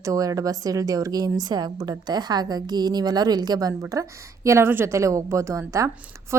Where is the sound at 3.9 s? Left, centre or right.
Right.